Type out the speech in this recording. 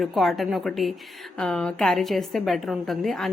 Cotton ఒకటి carry చేస్తే better ఉంటుంది.